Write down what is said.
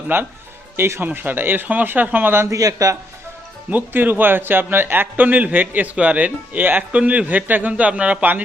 আপনার এই সমস্যাটা। এর সমস্যার সমাধান থেকে একটা মুক্তির উপায় হচ্ছে আপনার অ্যাক্টোনিল ভেট স্কোয়ারের। এই অ্যাক্টোনিল ভেটটা কিন্তু আপনারা পানি।